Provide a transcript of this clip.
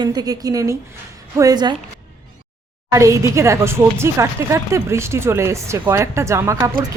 থেকে কিনে নিই, হয়ে যায়। আর এইদিকে দেখো সবজি কাটতে কাটতে বৃষ্টি চলে এসছে, কয়েকটা জামা কাপড়।